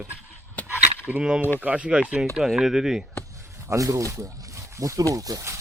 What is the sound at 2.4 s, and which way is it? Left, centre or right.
Speech, centre.